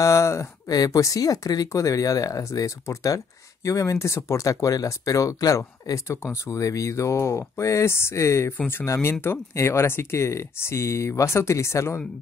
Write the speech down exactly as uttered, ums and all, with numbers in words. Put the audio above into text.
Eh, pues sí, acrílico debería de, de soportar. Y obviamente soporta acuarelas, pero claro, esto con su debido pues eh, funcionamiento. Eh, ahora sí que si vas a utilizarlo,